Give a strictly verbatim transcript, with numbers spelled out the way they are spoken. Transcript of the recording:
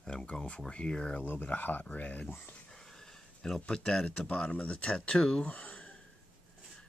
That I'm going for here, a little bit of hot red. And I'll put that at the bottom of the tattoo.